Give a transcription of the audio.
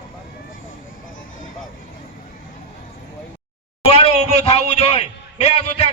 ફુવારું ઊભું થવું જોઈએ. બે હાથ ઊંચા.